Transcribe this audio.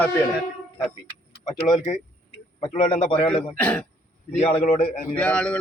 ഹാപ്പിയാണ്, ഹാപ്പി. മറ്റുള്ളവരുടെ എന്താ പറയാനുള്ളത്? പുതിയ ആളുകളോട്? പുതിയ ആളുകൾ.